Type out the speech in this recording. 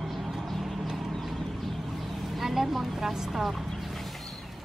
And lemongrass stalk.